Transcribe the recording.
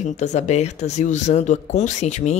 Perguntas abertas e usando-a conscientemente.